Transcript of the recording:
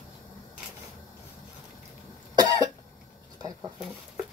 It's paper, I think.